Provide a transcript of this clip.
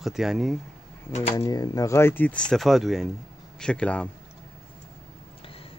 يعني غايتي تستفادوا يعني بشكل عام.